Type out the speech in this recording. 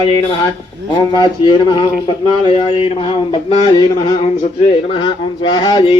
నమః. ఓం వాచ్యే నమః. ఓం పద్మాలయాయ నమః. ఓం పద్మాయై నమః. ఓం శుచ్యే నమః. ఓం స్వాహాయై.